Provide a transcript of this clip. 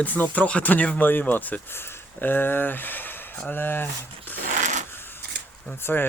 Więc no trochę to nie w mojej mocy. Ale no co ja